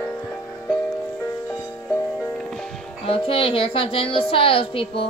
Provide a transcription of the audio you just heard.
Okay, here comes Endless Tiles, people.